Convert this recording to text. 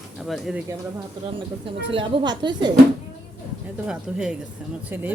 আবার এদিকে আমরা ভাত রান্না করছি। আমার ছেলে, আবু ভাত হয়েছে? এই তো ভাত হয়ে গেছে আমার ছেলে।